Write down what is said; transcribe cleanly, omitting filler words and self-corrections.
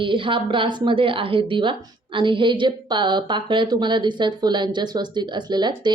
हा ब्रासमध्ये आहे दिवा आणि हे जे पाकळ्या तुम्हाला दिसतात फुलांच्या स्वस्तिक असलेल्या, ते.